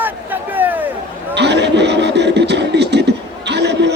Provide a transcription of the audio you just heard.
আলেম ওলামাদের বিচার নিশ্চিত, আলেম।